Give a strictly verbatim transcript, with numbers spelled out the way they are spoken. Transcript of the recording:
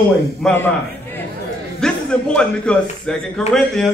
My mind. This is important because Second Corinthians.